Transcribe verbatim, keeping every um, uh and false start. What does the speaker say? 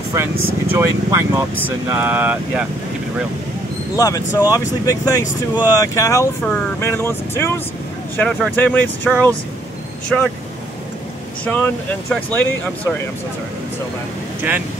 Friends, enjoying Wang Mops, and uh, yeah, keeping it real. Love it. So obviously, big thanks to uh, Cathal for manning the ones and twos. Shout out to our teammates, Charles, Chuck, Sean, and Chuck's lady. I'm sorry, I'm so sorry. I'm so bad. Jen.